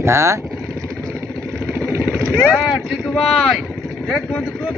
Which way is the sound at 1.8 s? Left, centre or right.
Right.